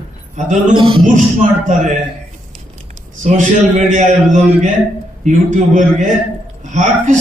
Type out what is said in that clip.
ಅದನ್ನು ಬೂಸ್ಟ್ ಮಾಡ್ತಾರೆ. ಸೋಷಿಯಲ್ ಮೀಡಿಯಾದವ್ರಿಗೆ, ಯೂಟ್ಯೂಬರ್ಗೆ ಹಾಕಿ.